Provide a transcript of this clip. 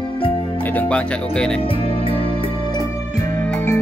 Đây, đường quang chạy ok này.